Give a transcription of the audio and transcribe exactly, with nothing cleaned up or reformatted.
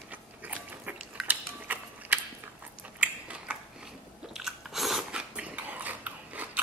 (no speech)